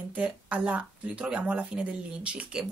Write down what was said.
Li troviamo alla fine dell'INCI, il che